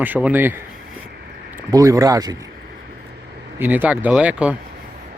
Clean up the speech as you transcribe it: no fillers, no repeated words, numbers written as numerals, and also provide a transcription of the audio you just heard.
Що вони були вражені. І не так далеко.